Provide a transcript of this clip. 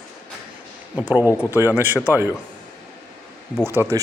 Ну, проволоку то я не считаю. Бухта.